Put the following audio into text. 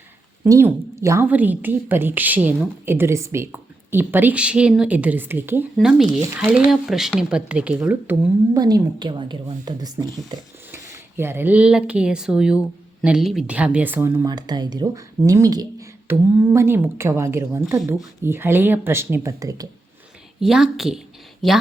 ನೀವು ಯಾವ ರೀತಿ ಪರೀಕ್ಷೆಯನ್ನು ಎದುರಿಸಬೇಕು? ಈ ಪರೀಕ್ಷೆಯನ್ನು ಎದುರಿಸಲಿಕ್ಕೆ ನಮಗೆ ಹಳೆಯ ಪ್ರಶ್ನೆ ಪತ್ರಿಕೆಗಳು ತುಂಬಾ ಮುಖ್ಯವಾಗಿರುವಂಥದ್ದು ಸ್ನೇಹಿತರೆ. ಯಾರೆಲ್ಲ KSOUನಲ್ಲಿ ವಿದ್ಯಾಭ್ಯಾಸವನ್ನು ಮಾಡ್ತಾ ಇದ್ದೀರೋ, ನಿಮಗೆ ತುಂಬಾ ಮುಖ್ಯವಾಗಿರುವಂಥದ್ದು ಈ ಹಳೆಯ ಪ್ರಶ್ನೆ ಪತ್ರಿಕೆ. ಯಾಕೆ?